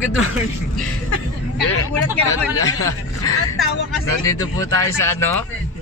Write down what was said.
Good morning. Gulat ka naman. Ang tawa kasi. Nandito po tayo sa ano?